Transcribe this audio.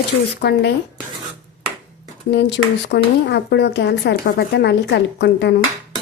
చూసుకోండి, నేను చూసుకొని అప్పుడు ఒకవేళ సరిపోతే మళ్ళీ కలుపుకుంటాను.